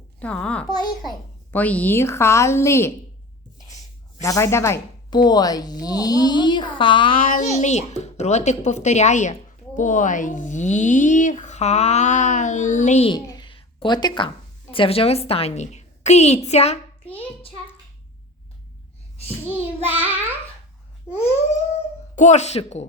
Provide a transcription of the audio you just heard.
Так. Поїхали. Поїхали. Давай, давай. Поїхали. Ротик повторяє. Поїхали. Котика? Це вже останній. Киця. Кича. Шива. Кошику.